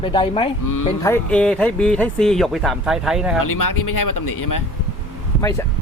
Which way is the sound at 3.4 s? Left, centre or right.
Left.